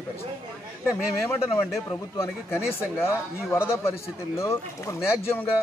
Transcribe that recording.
పరిస్థితి. అంటే మేమేమంటున్నామంటే ప్రభుత్వానికి కనీసంగా ఈ వరద పరిస్థితుల్లో ఒక మ్యాక్సిమంగా.